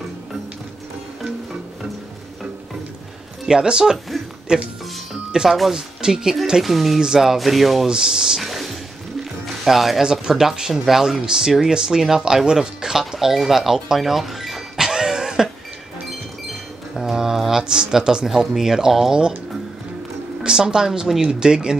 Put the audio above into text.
Yeah, this would... If I was taking these videos as a production value seriously enough, I would have cut all that out by now. That doesn't help me at all. Sometimes when you dig in